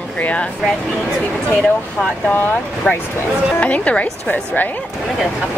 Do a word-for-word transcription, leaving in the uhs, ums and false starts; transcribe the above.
Korea. Red bean, sweet potato, hot dog, rice twist. I think the rice twist, right? I'm gonna get a cup.